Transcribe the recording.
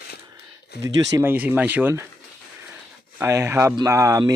Did you see my mansion? I have.